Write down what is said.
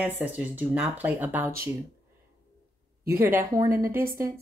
Ancestors do not play about you. You hear that horn in the distance?